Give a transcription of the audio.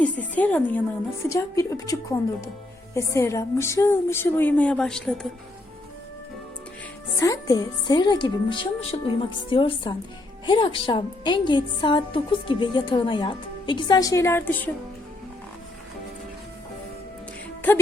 Annesi Serra'nın yanağına sıcak bir öpücük kondurdu ve Serra mışıl mışıl uyumaya başladı. Sen de Serra gibi mışıl mışıl uyumak istiyorsan her akşam en geç saat 9 gibi yatağına yat ve güzel şeyler düşün. Tabii.